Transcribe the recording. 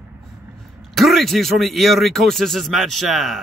Greetings from the Eerie Coast, this is Mad Shad.